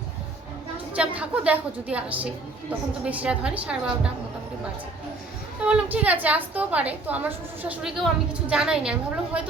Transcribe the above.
চুপচাপ থাকো, দেখো যদি আসে। তখন তো বেশি রাত হয়নি, 12:30 মোটামুটি বাজে। তো বললাম ঠিক আছে, আসতেও পারে। তো আমার শ্বশুর শাশুড়িকেও আমি কিছু জানাইনি, আমি ভাবলাম হয়তো।